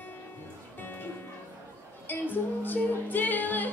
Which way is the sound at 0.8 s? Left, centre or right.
Left.